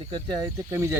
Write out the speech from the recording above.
तिकडचे आहे ते कमी.